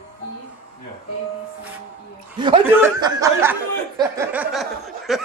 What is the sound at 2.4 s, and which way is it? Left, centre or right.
Chuckle, centre.